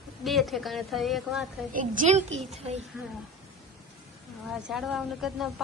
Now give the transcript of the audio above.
બે ઠેકાણે થઈ, એક વા થઈ. એક જિંદગી થઈ. હા, ઝાડવા કદના.